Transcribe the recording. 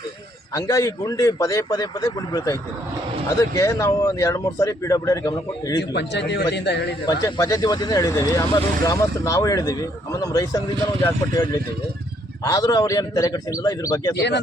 ಹಂಗಾಗಿ ಗುಂಡಿ ಪದೇ ಪದೇ ಪದೇ ಗುಂಡಿ ಬೀಳ್ತಾ ಐತಿ. ಅದಕ್ಕೆ ನಾವು ಒಂದು ಎರಡು ಮೂರು ಸಾರಿ PWD ಗಮನ ಕೊಟ್ಟು ಹೇಳಿದ್ವಿ. ಪಂಚಾಯತಿ ವತಿಯಿಂದ ಹೇಳಿದ್ದೀರಾ? ಪಂಚಾಯತಿ ವತಿಯಿಂದ ಹೇಳಿದ್ದೀವಿ. ಆಮೇಲೆ ಗ್ರಾಮಸ್ಥರು ನಾವು ಹೇಳಿದ್ದೀವಿ. ಆಮೇಲೆ ನಮ್ಮ ರೈತ ಸಂಘದಿಂದ ಒಂದು ಎರಡು ಪಟ್ಟು ಹೇಳಿದ್ದೀವಿ. ಆದರೂ ಅವ್ರು ಏನು ತಲೆ ಕೆಡಿಸಿಲ್ಲ ಇದ್ರ ಬಗ್ಗೆ ಸ್ವಲ್ಪ.